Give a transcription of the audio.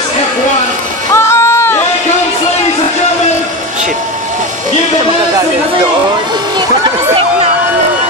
F1. Oo! Here it comes, ladies and gentlemen. Shit. Give the man some Magagalit doon. Nakaset na.